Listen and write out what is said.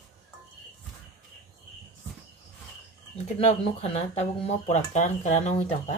Hwnkhe norok nukha na tabuk mo pura kwran kwran wngwi tongkha.